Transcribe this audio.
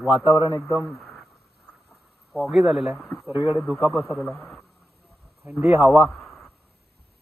वातावरण एकदम फॉगी झालेलं आहे, सर्वीकडे धुका पसरलेला आहे, थंडी हवा.